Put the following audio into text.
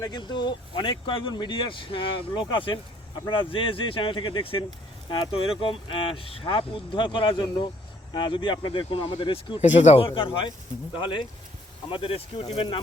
কিন্তু অনেক কয়েকজন মিডিয়ার লোক আছেন, আপনারা যে যে চ্যানেল থেকে দেখছেন, তো এরকম সাপ উদ্ধার করার জন্য যদি আপনাদের কোনো আমাদের রেস্কিউ টিম দরকার হয়, তাহলে আমাদের রেস্কিউ টিমের নাম।